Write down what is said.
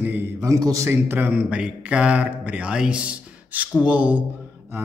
In die winkelsentrum, by die kerk, by die huis, skool.